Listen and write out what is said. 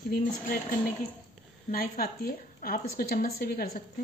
Cream spread करने की knife आती है, आप इसको चम्मच से भी कर सकते हैं।